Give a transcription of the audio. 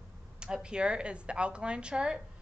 Up here is the alkaline chart.